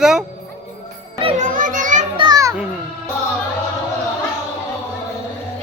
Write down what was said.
দাও। হুম হুম।